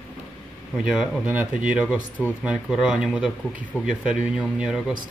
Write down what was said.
Hogy oda ne tegyél ragasztót, mert amikor rányomod, akkor ki fogja felülnyomni a ragasztót.